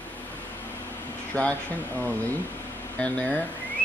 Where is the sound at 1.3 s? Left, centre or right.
Centre.